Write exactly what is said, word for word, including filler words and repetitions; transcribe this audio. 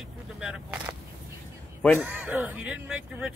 Through the medical. When He didn't make the rich.